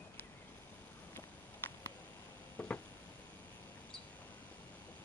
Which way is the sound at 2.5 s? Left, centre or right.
Left.